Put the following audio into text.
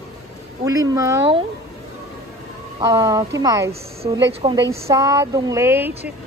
O limão, que mais? O leite condensado, um leite.